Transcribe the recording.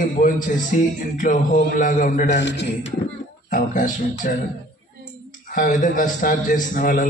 భోంచేసి ఇంట్లో హోమ్ లాగా ఉండడానికి అవకాశం ఇచ్చాడు. ఆ విధంగా స్టార్ట్ చేసిన వాళ్ళ.